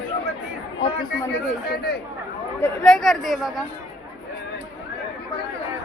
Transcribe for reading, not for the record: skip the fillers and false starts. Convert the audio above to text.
ऑफिसमध्ये घ्यायचे. तर लय गर्दी आहे बघा.